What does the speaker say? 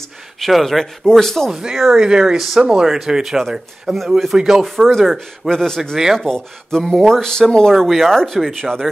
Shows, right? But we're still very, very similar to each other. And if we go further with this example, the more similar we are to each other,